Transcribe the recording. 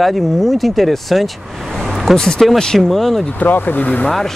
Muito interessante, com o sistema Shimano de troca de marcha.